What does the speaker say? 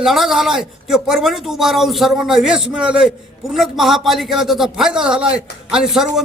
लढा झालाय तो परभणीत उभा राहून सर्वांना वेस मिळालंय, पूर्णच महापालिकेला त्याचा फायदा झालाय आणि सर्व.